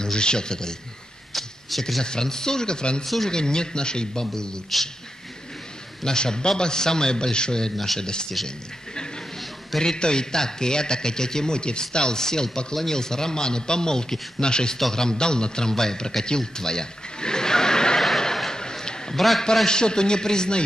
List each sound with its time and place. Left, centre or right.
0.0 s a man's voice: left
1.3 s a sound: centre
2.0 s a man's voice: left
4.7 s a man's voice: centre
6.0 s a man's voice: left
7.7 s speech: centre
8.0 s a man's voice: left
9.8 s a man's voice: left
16.3 s chuckle: left
18.5 s a sound: left
19.1 s a man's voice: centre
19.7 s a man's voice: left